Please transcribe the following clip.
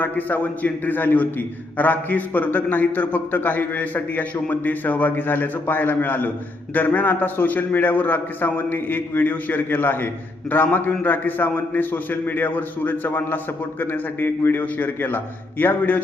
Rakhi सावंतची entry झाली होती. राखी स्पर्धक नाही तर फक्त काही वेळेसाठी या शोमध्ये सहभागी झाल्याचं पाहायला मिळालं. दरम्यान आता सोशल मीडियावर राखी सावंतने एक व्हिडिओ शेअर केला आहे. ड्रामा क्वीन राखी सावंतने सोशल मीडियावर सूरज चव्हाणला सपोर्ट करण्यासाठी एक व्हिडिओ शेअर केला. या व्हिडिओ.